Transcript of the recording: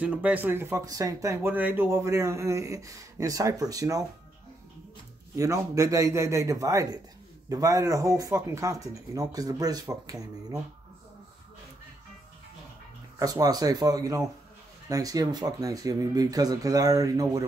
You know, basically the fucking same thing. What do they do over there in Cyprus, you know? You know, they divided the whole fucking continent, you know, because the British fucking came in, you know? That's why I say fuck, you know, Thanksgiving, fuck Thanksgiving, because I already know what it